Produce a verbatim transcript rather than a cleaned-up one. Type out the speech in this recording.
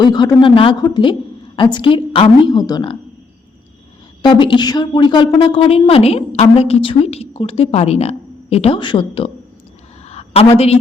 ওই ঘটনা না ঘটলে আজকের আমি হতো না। তবে ঈশ্বর পরিকল্পনা করেন মানে আমরা কিছুই ঠিক করতে পারি না, এটাও সত্য। আমাদের।